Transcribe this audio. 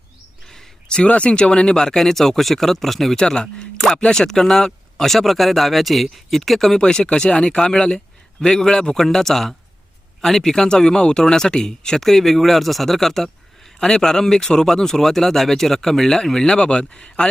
शिवराज सिंग चौहान यांनी बारकाईने चौकशी करत प्रश्न विचारला की आपल्या शेतकऱ्यांना अशा प्रकारे दाव्याचे इतके कमी पैसे कसे आणि का मिळाले? वेगवेगळ्या भूखंडाचा आणि पिकांचा विमा उतरवण्यासाठी शेतकरी वेगवेगळे अर्ज सादर करतात आणि प्रारंभिक स्वरूपातून सुरुवातीला दाव्याची रक्कम मिळण्याबाबत आणि.